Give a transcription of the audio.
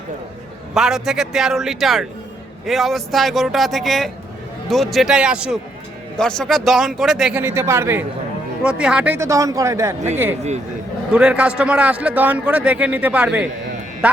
12 থেকে 13 লিটার। এই অবস্থায় গরুটা থেকে দুধ যেটাই আসুক দর্শকরা দহন করে দেখে নিতে পারবে। প্রতি হাটেই তো দহন করে দেন নাকি? জি জি। দূরের কাস্টমার আসলে দহন করে দেখে নিতে পারবে।